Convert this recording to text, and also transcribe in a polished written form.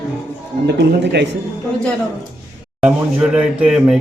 আপনি কোনখান থেকে আইছেন? ডায়মন্ড জুয়েলারিতে।